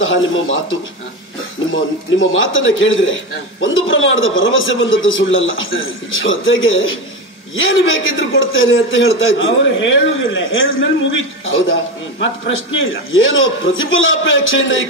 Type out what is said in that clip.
ನಿಮ್ಮ ಮಾತು, ನಿಮ್ಮ ಮಾತನ್ನ ಕೇಳಿದ್ರೆ ಒಂದು ಪ್ರಮಾಣದ ಭರವಸೆ ಬಂದದ್ದು ಸುಳ್ಳಲ್ಲ. ಜೊತೆಗೆ ಏನು ಬೇಕಿದ್ರು ಕೊಡ್ತೇನೆ ಅಂತ ಹೇಳ್ತಾ ಇದ್ದೀನಿ. ಅವರು ಹೇಳುವುದಿಲ್ಲ, ಹೇಳಿದ್ಮೇಲೆ ಮುಗೀತು. ಹೌದಾ? ಮತ್ತೆ ಪ್ರಶ್ನೆ ಇಲ್ಲ. ಏನೋ ಪ್ರತಿಫಲಾಪೇಕ್ಷೆಯಿಂದ ಈ